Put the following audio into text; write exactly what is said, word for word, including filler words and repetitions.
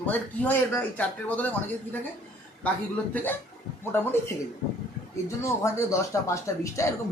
তোমাদের কী হয়, এটা এই চারটের বদলে অনেকের কী থাকে, বাকিগুলোর থেকে মোটামুটি থেকে যায়। এর জন্য ওখান থেকে দশটা, পাঁচটা, বিশটা এরকম।